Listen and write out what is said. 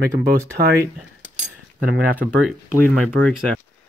Make them both tight. Then I'm going to have to bleed my brakes after.